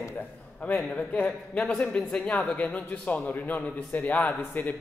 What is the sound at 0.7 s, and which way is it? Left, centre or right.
A man's voice, centre.